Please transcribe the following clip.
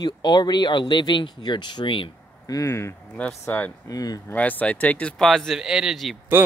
You already are living your dream. Left side, right side. Take this positive energy. Boom.